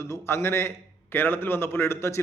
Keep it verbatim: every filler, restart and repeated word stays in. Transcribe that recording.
അങ്ങനെ കേരളത്തിൽ വന്നപ്പോൾ എടുത്ത ചില